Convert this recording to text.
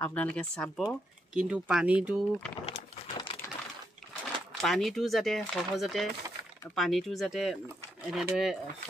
আপোনালোকে চাব। কিন্তু পানীটো যাতে সহজতে, পানীটো যাতে এনেদৰে।